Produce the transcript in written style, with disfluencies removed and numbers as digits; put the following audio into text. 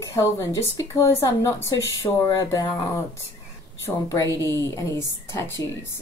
Kelvin, just because I'm not so sure about Sean Brady and his tattoos.